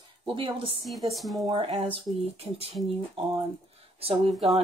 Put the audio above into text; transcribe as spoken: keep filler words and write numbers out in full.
We'll be able to see this more as we continue on. So we've gone